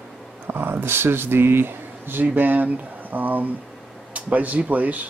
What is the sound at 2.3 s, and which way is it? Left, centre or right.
Speech, right.